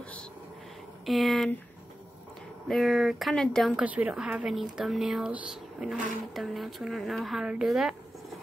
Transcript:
And they're kind of dumb because we don't have any thumbnails. We don't have any thumbnails. We don't know how to do that.